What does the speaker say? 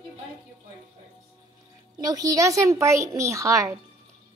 No, he doesn't bite me hard.